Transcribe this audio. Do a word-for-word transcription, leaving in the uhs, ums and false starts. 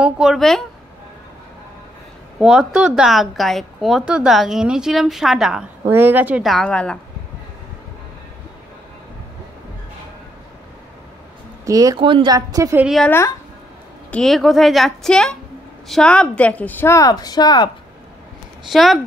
করবে। কত দাগ গায়ে, কত দাগ, এনেছিলাম সাদা, হয়ে গেছে দাগআলা। কে কোন যাচ্ছে ফেরিওয়ালা, কে কোথায় যাচ্ছে সব দেখে, সব সব সব।